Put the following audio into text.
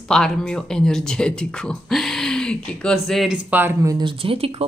Risparmio energetico. Che cos'è risparmio energetico?